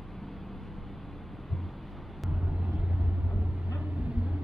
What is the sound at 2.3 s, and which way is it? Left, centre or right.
Vehicle, centre.